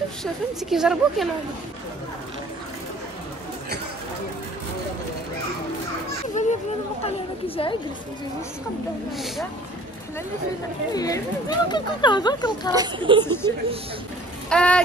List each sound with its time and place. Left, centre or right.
0.2 s a woman's voice: centre
6.4 s a child's voice: left
10.9 s speech: centre
12.7 s speech: centre
13.2 s speech: centre
14.5 s a woman's voice: centre